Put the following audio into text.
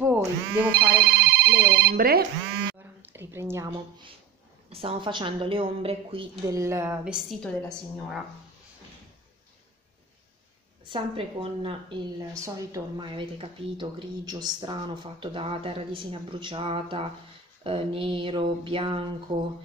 Poi devo fare le ombre. Allora, riprendiamo. Stiamo facendo le ombre qui del vestito della signora, sempre con il solito, ormai avete capito, grigio strano fatto da terra di Siena bruciata, nero, bianco.